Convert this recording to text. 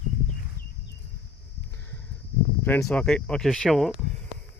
Friends, ఒక విషయం.